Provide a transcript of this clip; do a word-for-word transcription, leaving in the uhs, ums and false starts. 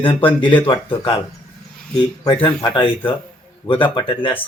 निवेदन पण दिलेत वाटतं काल की पैठण फाटा इथं गोदापट्ट्यातल्या.